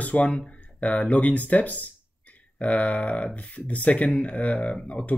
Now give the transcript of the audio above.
First one, login steps. The second